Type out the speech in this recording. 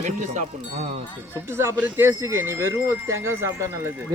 மென்று சாப்பிடணும். சுட்டு சாப்பிட்றது டேஸ்ட்டுக்கு. நீ வெறும் தேங்காய் சாப்பிட்டா நல்லது.